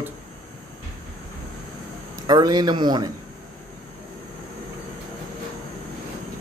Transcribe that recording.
Early in the morning.